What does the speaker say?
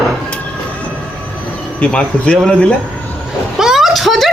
কি মা খুশি হবে না দিলে? 5000।